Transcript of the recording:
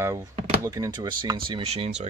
Looking into a CNC machine so I